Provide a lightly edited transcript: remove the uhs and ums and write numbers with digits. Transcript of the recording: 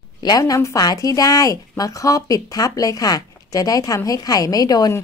แล้วนำฝาที่ได้มาครอบปิดทับเลยค่ะ จะได้ทำให้ไข่ไม่โดน